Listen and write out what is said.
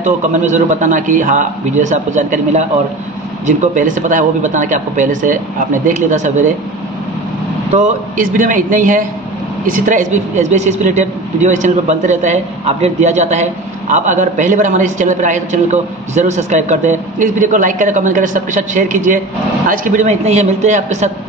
तो कमेंट में ज़रूर बताना कि हाँ वीडियो से आपको जानकारी मिला, और जिनको पहले से पता है वो भी बताना कि आपको पहले से आपने देख लिया था सवेरे। तो इस वीडियो में इतना ही है। इसी तरह SBI CSP related video इस चैनल पर बनते रहता है, अपडेट दिया जाता है। आप अगर पहली बार हमारे इस चैनल पर आए तो चैनल को ज़रूर सब्सक्राइब कर दें, इस वीडियो को लाइक करें, कमेंट करें, सबके साथ शेयर कीजिए। आज की वीडियो में इतना ही है, मिलते हैं आपके साथ।